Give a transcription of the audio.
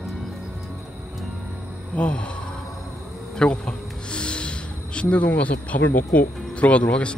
아, 배고파. 신내동 가서 밥을 먹고 들어가도록 하겠습니다.